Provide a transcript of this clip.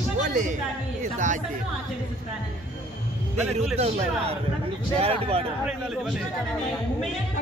ಓಲೆ. ಆಚರಿಸುತ್ತಾನೆ.